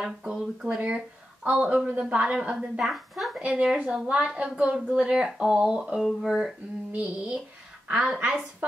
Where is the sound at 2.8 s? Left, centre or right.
Centre.